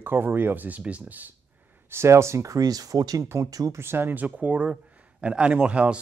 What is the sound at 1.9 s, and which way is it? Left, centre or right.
Speech, right.